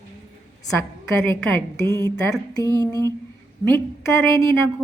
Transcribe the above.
ಸಕ್ಕರೆ ಕಡ್ಡಿ ತರ್ತೀನಿ, ಮಿಕ್ಕರೆ ನಿನಗೂ.